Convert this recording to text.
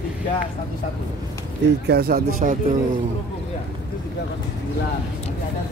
311. 311. Ya, itu 309. Nanti ada.